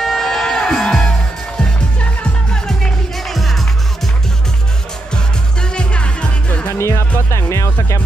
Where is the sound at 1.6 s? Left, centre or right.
Left.